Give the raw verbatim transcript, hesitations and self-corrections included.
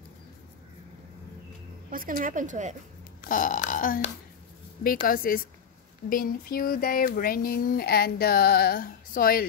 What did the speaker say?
What's gonna happen to it? Uh, because it's been few days raining and the soil.